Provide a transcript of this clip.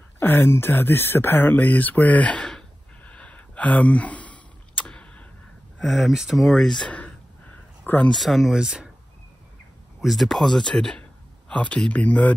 And this apparently is where Mr. Mori's grandson was deposited after he'd been murdered.